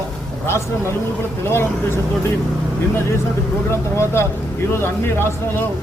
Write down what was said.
రాష్ట్రం నలుమూలలా తెలవాలనే ఉద్దేశంతో నిన్న చేసినటువంటి ప్రోగ్రాం తర్వాత ఈరోజు అన్ని రాష్ట్రాల్లో.